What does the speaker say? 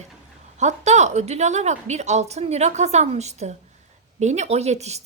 Hatta ödül alarak bir altın lira kazanmıştı. Beni o yetiştirdi.